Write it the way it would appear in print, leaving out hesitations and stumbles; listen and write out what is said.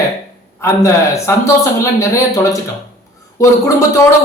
அந்த சந்தோஷங்கள்லாம் நிறைய தொலைச்சிட்டோம். ஒரு குடும்பத்தோட.